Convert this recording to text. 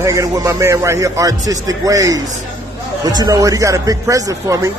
Hanging with my man right here, Artistic Wayz. But you know what? He got a big present for me.